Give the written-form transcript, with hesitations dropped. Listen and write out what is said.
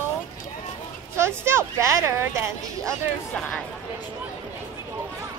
So it's still better than the other side.